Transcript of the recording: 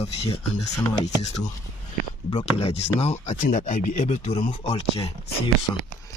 Here, understand why it is to block it like this. Now I think that I'll be able to remove all chain. See you soon.